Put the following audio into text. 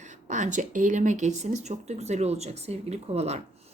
Bence eyleme geçseniz çok da güzel olacak sevgili kovalar.